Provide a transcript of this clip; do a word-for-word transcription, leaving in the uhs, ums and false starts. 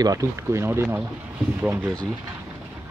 Batut going out there now, brown jersey.